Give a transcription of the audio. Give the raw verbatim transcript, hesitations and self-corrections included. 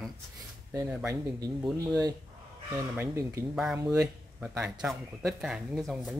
Đây là bánh đường kính bốn mươi, đây là bánh đường kính ba mươi, và tải trọng của tất cả những cái dòng bánh.